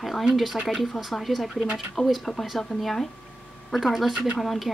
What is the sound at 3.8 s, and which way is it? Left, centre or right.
Speech, centre.